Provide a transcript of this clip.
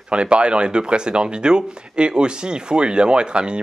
J'en ai parlé dans les deux précédentes vidéos. Et aussi, il faut évidemment être un minimum